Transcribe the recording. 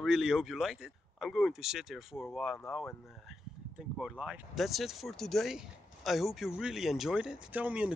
Really hope you liked it. I'm going to sit here for a while now and think about life. That's it for today. I hope you really enjoyed it. Tell me in the